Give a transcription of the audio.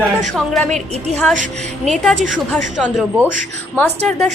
সংগ্রামের ইতিহাস, নেতাজি সুভাষচন্দ্র বোস, মাস্টারদা।